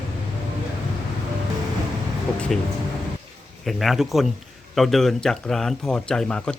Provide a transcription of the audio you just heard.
โอเค เห็นไหมทุกคนเราเดินจากร้านพอใจมาก็